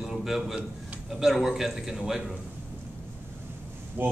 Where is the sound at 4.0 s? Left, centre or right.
Right.